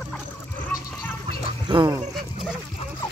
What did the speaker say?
うん。